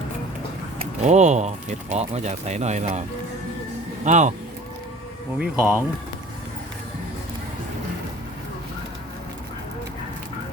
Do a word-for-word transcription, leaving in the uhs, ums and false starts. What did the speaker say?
โอ้เห็ดเพาะมาจากไสหน่อยเนาะ อ้าว บ่มีของ